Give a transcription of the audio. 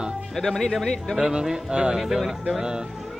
เดินมานี่เดินมานี่เดินมานี่ เดินมานี่ เดินมานี่เดินมานี่เดินมานี่ เออ